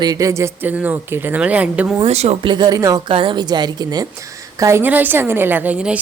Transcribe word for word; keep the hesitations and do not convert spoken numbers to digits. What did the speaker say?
കയറിയിട്ട് ജസ്റ്റ് ഒന്ന് നോക്കിയിട്ട് നമ്മൾ രണ്ട് മൂന്ന് ഷോപ്പിൽ കയറി നോക്കാമെന്നാണ് വിചാരിക്കുന്നത്. കഴിഞ്ഞ പ്രാവശ്യം അങ്ങനെയല്ല, കഴിഞ്ഞ പ്രാവശ്യം.